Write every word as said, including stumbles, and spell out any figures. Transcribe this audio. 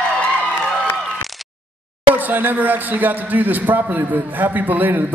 I never actually got to do this properly, but happy belated.